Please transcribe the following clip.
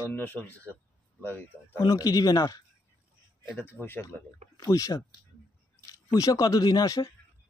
অন্য সবজি ক্ষেত লাগাইতাম। কোনো কি দিবেন আর? এটা তো বৈশাখ লাগে। পুঁইশাক। পুঁইশাক কতদিন আসে?